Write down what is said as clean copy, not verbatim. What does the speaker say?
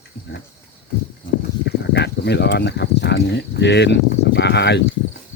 นะ อากาศก็ไม่ร้อนนะครับเช้านี้เย็นสบาย